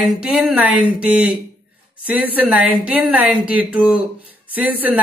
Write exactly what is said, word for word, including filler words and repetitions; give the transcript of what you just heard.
Nineteen ninety, since nineteen ninety two, since.